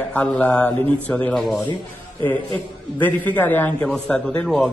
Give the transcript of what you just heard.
All'inizio dei lavori e verificare anche lo stato dei luoghi.